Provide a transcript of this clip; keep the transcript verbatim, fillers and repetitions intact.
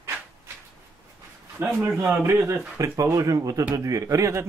Нам нужно обрезать, предположим, вот эту дверь. Резать.